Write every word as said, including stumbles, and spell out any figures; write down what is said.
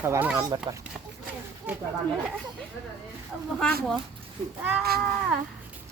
สวรรค์หันเบิดก่อน เอาบ่ฮักบ่ อ้า